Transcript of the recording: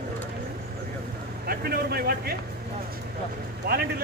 Admin ఎవరు మా వాటికి? వాలంటీర్లు.